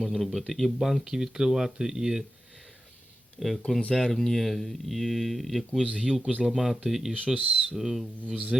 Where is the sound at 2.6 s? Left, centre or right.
Centre.